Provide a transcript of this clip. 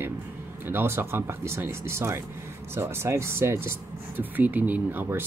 And also a compact design is desired. So as I've said, just to fit in our